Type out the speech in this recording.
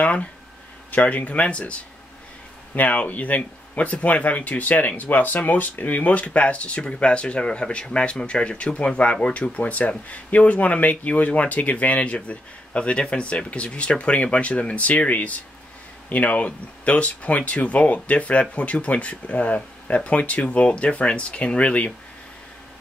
On, charging commences. Now you think, what's the point of having two settings? Well, most supercapacitors have a maximum charge of 2.5 or 2.7. You always want to take advantage of the difference there, because if you start putting a bunch of them in series, you know, those 0.2 volt that 0.2 volt difference can really